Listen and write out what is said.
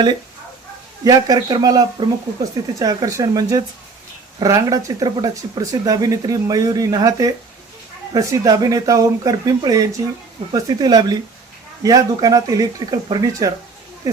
या कार्यक्रमाला प्रमुख उपस्थितीचे आकर्षण म्हणजेच रांगडा चित्रपटाची प्रसिद्ध अभिनेत्री मयुरी नहाते, प्रसिद्ध अभिनेता ओमकार पिंपळे यांची उपस्थिती लाभली. या दुकानात इलेक्ट्रिकल फर्निचर ते